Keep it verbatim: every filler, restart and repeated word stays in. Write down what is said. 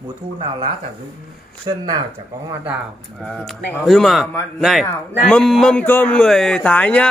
Mùa thu nào lá chả rụng, xuân nào chả có hoa đào. À, nhưng mà này, mâm mâm cơm người Thái nhá.